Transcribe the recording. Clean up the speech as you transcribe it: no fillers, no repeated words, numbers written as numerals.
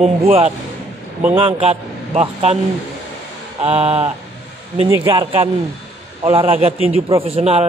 Membuat, mengangkat, bahkan menyegarkan olahraga tinju profesional.